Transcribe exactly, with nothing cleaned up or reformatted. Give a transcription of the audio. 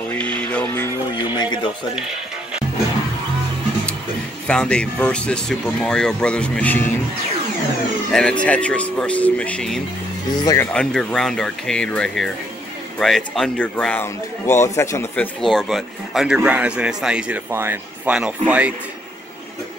Found a versus Super Mario Brothers machine and a Tetris versus machine. This is like an underground arcade right here, right? It's underground. Well, it's actually on the fifth floor, but underground isn't, it's not easy to find. Final Fight.